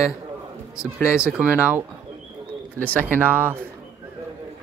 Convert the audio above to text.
Some players are coming out for the second half.